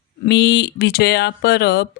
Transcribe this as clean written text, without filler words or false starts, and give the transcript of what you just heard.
Me Vijaya Parab.